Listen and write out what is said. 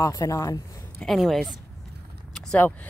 Off and on. Anyways, so.